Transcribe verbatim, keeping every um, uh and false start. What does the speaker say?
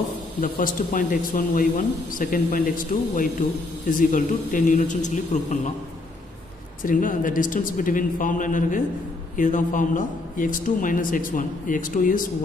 The first point x one y one, second point x two y two is equal to ten units சொல்லி prove பண்ணலாம், சரிங்களா? அந்த distance between formula என்ன இருக்குது? இதுதான் formula, x two minus x one. X two is.